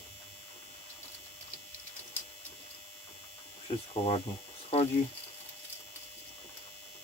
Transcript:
Wszystko ładnie schodzi.